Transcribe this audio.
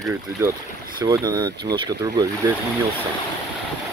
Говорит, идет. Сегодня, наверное, немножко другой, видоизменился.